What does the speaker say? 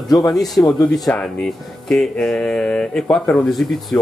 Giovanissimo, 12 anni, che è qua per un'esibizione.